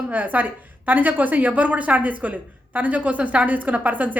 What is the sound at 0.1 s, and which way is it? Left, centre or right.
A woman's voice, right.